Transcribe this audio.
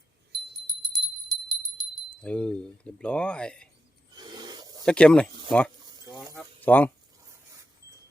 เออเรียบร้อย จะเข็มเลยหมอ สองครับ สอง